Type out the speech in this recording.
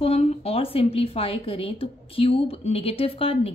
को हम और सिंप्लीफाई करें तो क्यूब निगेटिव का।